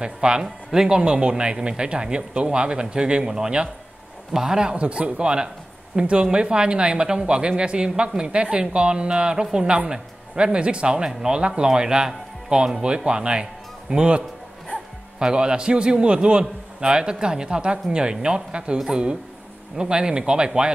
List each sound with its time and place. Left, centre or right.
0.0 s a man's voice: right
4.7 s a man's voice: right